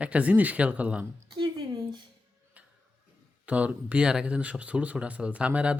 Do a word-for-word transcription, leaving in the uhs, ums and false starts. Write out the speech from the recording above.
একটা জিনিস খেয়াল করলাম। কি জিনিস? তোর বিয়ার আগে যেন সব ছোট ছোট আসল জামাইয়ের।